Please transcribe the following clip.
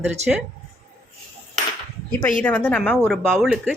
வந்துருச்சு. இப்போ இதை வந்து நம்ம ஒரு பவுலுக்கு